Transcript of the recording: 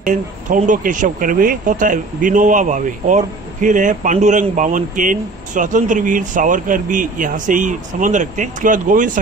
थोंडो केशव कर्वे, चौथा है विनोबा भावे और फिर है पांडुरंग बावन केन, स्वतंत्र वीर सावरकर भी यहाँ से ही संबंध रखते हैं। इसके बाद गोविंद।